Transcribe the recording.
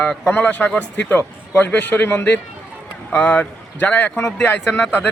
কমলাসাগর স্থিত কসবেশ্বরী মন্দির। আর যারা এখন অবধি আইছেন না তাদের